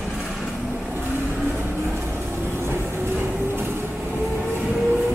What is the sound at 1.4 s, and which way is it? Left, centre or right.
Train, right.